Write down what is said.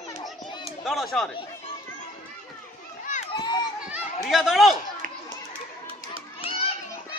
दौड़ो शौर्य, रिया दौड़ो।